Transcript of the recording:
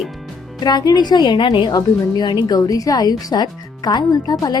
रागिणीच्या येण्याने अभिमन्यू आणि गौरीच्या आयुष्यात काय उलथापालथ.